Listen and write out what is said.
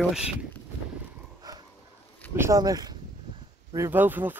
Jongens, we staan er weer bovenop.